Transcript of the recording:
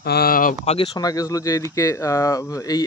আগে শোনা গেছিলো যে এদিকে এই।